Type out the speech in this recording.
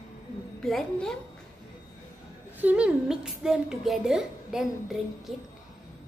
Blend them? He mean mix them together, then drink it.